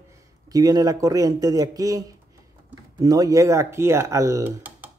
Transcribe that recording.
Aquí viene la corriente de aquí, no llega aquí al.